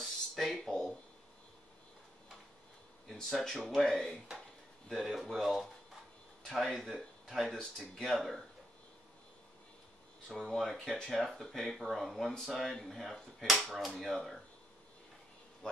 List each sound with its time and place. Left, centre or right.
0.0 s a sound: centre
3.1 s speech: centre
10.2 s speech: centre
15.6 s speech: centre